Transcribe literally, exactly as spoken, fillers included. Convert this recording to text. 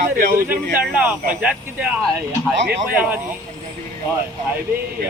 Resolution धाडला पंचायत कितें highway पळय आहा न्ही. हय, हायवे.